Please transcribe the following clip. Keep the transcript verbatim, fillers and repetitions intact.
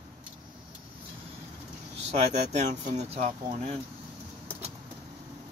Slide that down from the top on in.